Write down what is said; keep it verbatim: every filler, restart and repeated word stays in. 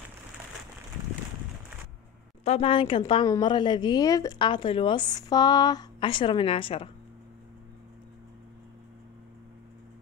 طبعا كان طعمه مرة لذيذ. أعطي الوصفة عشرة من عشرة.